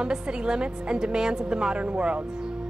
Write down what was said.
Columbus city limits and demands of the modern world.